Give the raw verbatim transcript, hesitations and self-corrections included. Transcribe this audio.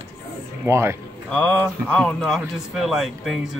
Why? Uh, I don't know. I just feel like things.